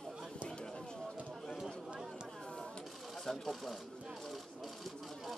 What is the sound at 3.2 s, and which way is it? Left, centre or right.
Speech, centre.